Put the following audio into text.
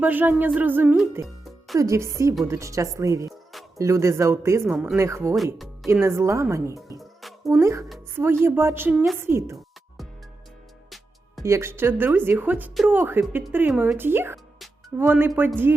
Бажання зрозуміти, тоді всі будуть щасливі. Люди з аутизмом не хворі і не зламані. У них своє бачення світу. Якщо друзі хоч трохи підтримують їх, вони поділяться.